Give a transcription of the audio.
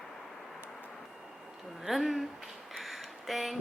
오늘은 땡.